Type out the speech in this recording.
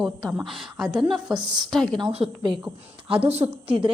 ಉತ್ತಮ. ಅದನ್ನು ಫಸ್ಟಾಗಿ ನಾವು ಸುತ್ತಬೇಕು. ಅದು ಸುತ್ತಿದರೆ.